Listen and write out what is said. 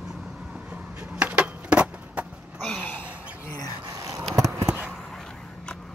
Oh, yeah.